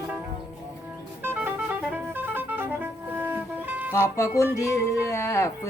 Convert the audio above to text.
ขอบพระคุณที่เอื้อเฟ